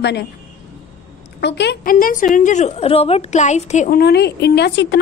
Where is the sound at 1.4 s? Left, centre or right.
Left.